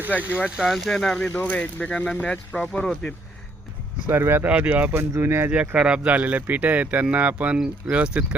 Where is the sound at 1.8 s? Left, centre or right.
Left.